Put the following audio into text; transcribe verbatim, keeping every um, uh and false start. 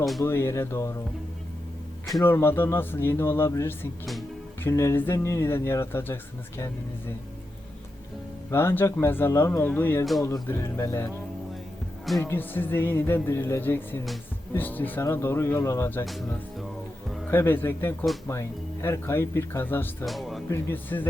Olduğu yere doğru. Kül olmadan nasıl yeni olabilirsin ki? Küllerinizden yeniden yaratacaksınız kendinizi. Ve ancak mezarların olduğu yerde olur dirilmeler. Bir gün siz de yeniden dirileceksiniz. Üst insana doğru yol alacaksınız. Kaybetmekten korkmayın. Her kayıp bir kazançtır. Bir gün siz de